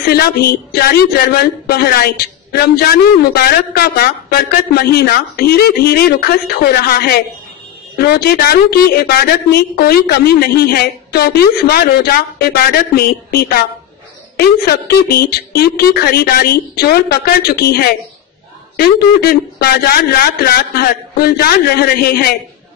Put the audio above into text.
सिलसिला भी जारी। जरवल, बहराइच। रमजानुल मुबारक का बरकत महीना धीरे धीरे रुखसत हो रहा है। रोजेदारों की इबादत में कोई कमी नहीं है। 24वां रोजा इबादत में बीता। इन सबके बीच ईद की खरीदारी जोर पकड़ चुकी है। दिन टू दिन बाजार रात रात भर गुलजार रह रहे हैं।